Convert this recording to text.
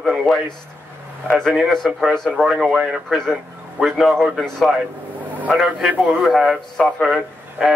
Than waste as an innocent person rotting away in a prison with no hope in sight. I know people who have suffered.